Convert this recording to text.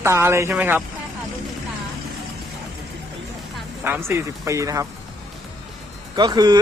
ตาเลยใช่ไหมครับ ใช่ค่ะรุ่นคุณตา 30-40 ปีนะครับ ก็คือ